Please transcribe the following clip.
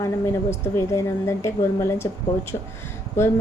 వస్తువు ఏదైనా ఉందంటే గోధుమలు అని చెప్పుకోవచ్చు. గోధుమ.